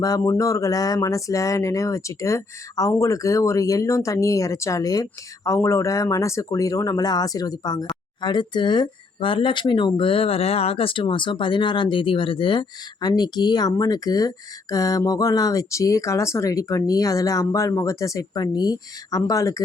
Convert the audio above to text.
முன்னோர்களை மனசில் நினைவு வச்சுட்டு அவங்களுக்கு ஒரு எள்ளும் தண்ணியும் இறைச்சாலே அவங்களோட மனசு குளிரும், நம்மளை ஆசீர்வதிப்பாங்க. அடுத்து வரலட்சுமி நோன்பு வர ஆகஸ்ட் மாதம் 16ஆம் தேதி வருது. அன்றைக்கி அம்மனுக்கு முகம்லாம் வச்சு கலசம் ரெடி பண்ணி அதில் அம்பாள் முகத்தை செட் பண்ணி அம்பாளுக்கு.